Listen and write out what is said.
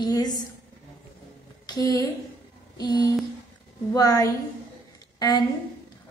Is K E Y N.